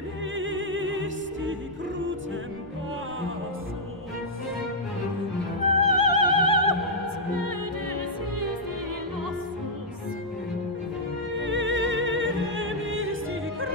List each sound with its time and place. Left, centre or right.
0.4 s music: right
5.7 s music: right
11.4 s music: right